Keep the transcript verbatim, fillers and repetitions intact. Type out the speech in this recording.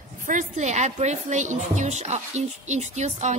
Firstly, I briefly introduce our, introduce our